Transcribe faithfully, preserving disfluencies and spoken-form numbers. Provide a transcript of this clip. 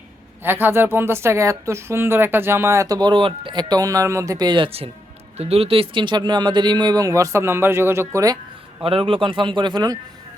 এক হাজার পঞ্চাশ টাকা এত সুন্দর একটা জামা এত বড় একটা ওড়নার মধ্যে পেয়ে যাচ্ছেন। তো দ্রুত স্ক্রিনশট নিয়ে আমাদের ইমো এবং হোয়াটসঅ্যাপ নাম্বারে যোগাযোগ করে অর্ডারগুলো কনফার্ম করে ফেলুন।